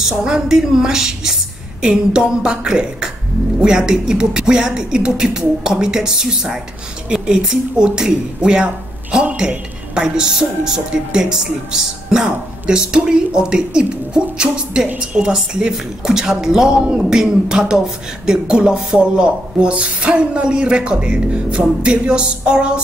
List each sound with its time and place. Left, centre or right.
0.0 s a woman's voice: centre